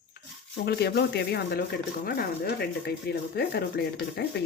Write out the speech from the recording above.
உங்களுக்கு எவ்வளோ தேவையோ அந்த அளவுக்கு எடுத்துக்கோங்க. நான் வந்து 2 கைப்பிடி அளவுக்கு கருவேப்பிலை எடுத்துக்கிட்டேன். இப்போ